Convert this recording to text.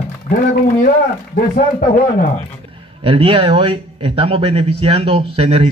De la comunidad de Santa Juana. El día de hoy estamos beneficiando.